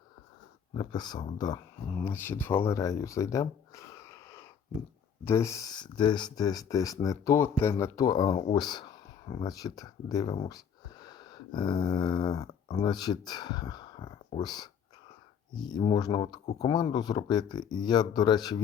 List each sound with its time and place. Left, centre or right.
0.7 s speech: centre